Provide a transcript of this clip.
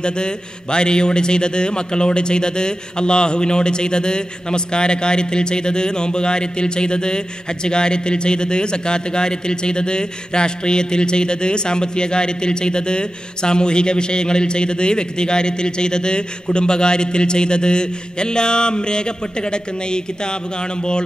ചെയ്തത്, ഭാര്യയോട് ചെയ്തത്, മക്കളോട് ചെയ്തത്, അള്ളാഹുവിനോട് ചെയ്തത്, നമസ്കാര കാര്യത്തിൽ ചെയ്തത്, നോമ്പ് കാര്യത്തിൽ ചെയ്തത്, ഹജ്ജ് കാര്യത്തിൽ ചെയ്തത്, സക്കാത്ത് കാര്യത്തിൽ ചെയ്തത്, രാഷ്ട്രീയത്തിൽ ചെയ്തത്, സാമ്പത്തിക കാര്യത്തിൽ ചെയ്തത്, സാമൂഹിക വിഷയങ്ങളിൽ ചെയ്തത്, വ്യക്തി കാര്യത്തിൽ ചെയ്തത്, കുടുംബകാര്യത്തിൽ ചെയ്തത്, എല്ലാം രേഖപ്പെട്ട് കിടക്കുന്ന ഈ കിതാബ് കാണുമ്പോൾ.